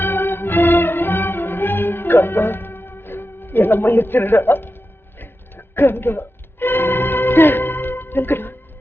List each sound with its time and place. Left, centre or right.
0.0 s music: left